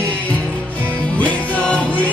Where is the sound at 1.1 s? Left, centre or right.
Left.